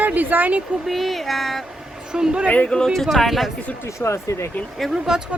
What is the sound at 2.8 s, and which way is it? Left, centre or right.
Speech, centre.